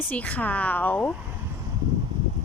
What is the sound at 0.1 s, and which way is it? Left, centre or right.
A woman's voice, centre.